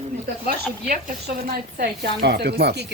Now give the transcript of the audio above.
Ну так ваш об'єкт, якщо ви навіть цей тягнете, ви 15. скільки?